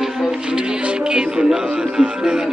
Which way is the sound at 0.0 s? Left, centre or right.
Centre.